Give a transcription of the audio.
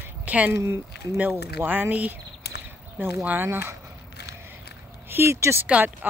Ken Milwana. He just got